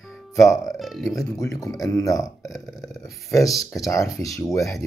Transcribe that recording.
فاللي بغيت نقول لكم ان فاش كتعرفي شي واحد.